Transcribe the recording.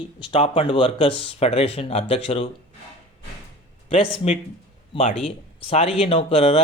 Staff and workers federation ಅಧ್ಯಕ್ಷರು press meet ಮಾಡಿ ಸಾರಿಗೆ ನೌಕರರ.